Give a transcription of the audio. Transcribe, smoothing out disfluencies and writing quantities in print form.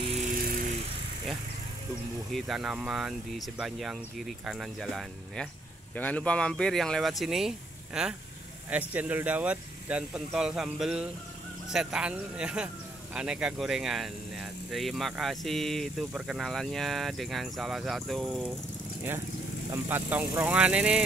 Ya, tumbuhi tanaman di sepanjang kiri kanan jalan ya. Jangan lupa mampir yang lewat sini ya. Es cendol dawet dan pentol sambel setan ya, aneka gorengan ya. Terima kasih, itu perkenalannya dengan salah satu ya tempat tongkrongan ini.